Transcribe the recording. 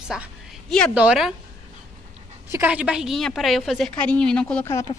E adora ficar de barriguinha para eu fazer carinho e não colocar ela pra